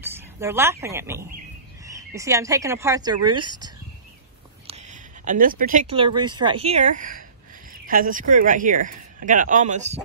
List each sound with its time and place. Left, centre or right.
0.0 s speech: centre
4.6 s a sound: centre
6.3 s speech: centre